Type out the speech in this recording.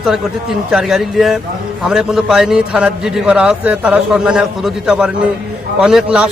করছি 3-4 গাড়ি নিয়ে আমরা এখন পাইনি। থানার জিডি করা আছে, তারা সম্মানে কোনো দিতে পারেনি। অনেক লাশ।